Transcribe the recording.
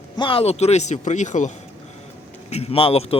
Мало туристів приїхало, мало хто.